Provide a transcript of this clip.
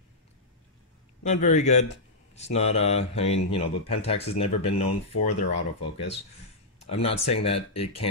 Not very good. It's not, I mean, you know, but Pentax has never been known for their autofocus. I'm not saying that it can't.